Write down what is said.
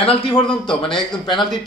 Penalty পর্যন্ত, মানে একদম পেনাল্টি।